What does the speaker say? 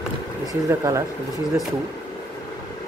This is the color, this is the shoe.